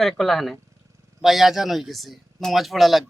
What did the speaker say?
Break করলা কেনে? ভাই, আজান অই গেছে, নমাজ পড়া লাগবো।